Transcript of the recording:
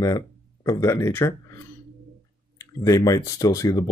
of that nature, they might still see the